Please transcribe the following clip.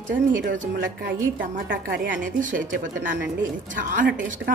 ఈరోజు ములక్కాయ టమాటా కర్రీ అనేది షేర్ చేయబోతున్నానండి. ఇది చాలా టేస్ట్గా.